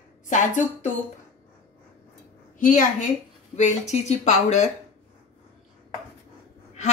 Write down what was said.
साजूक तूप, ही आहे वेलचीची पावडर.